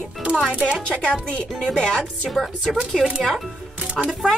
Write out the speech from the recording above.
Blind bag. Check out the new bag. Super, super cute here. On the front,